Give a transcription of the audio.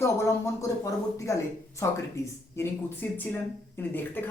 অবলম্বন করে পরবর্তীকালে সক্রেটিস, যিনি কুৎসিত ছিলেন, তিনি দেখতে